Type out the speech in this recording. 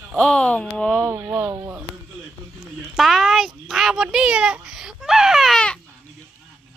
โอ้โหโว้โว้ ตาย ตายหมดนี่แหละมา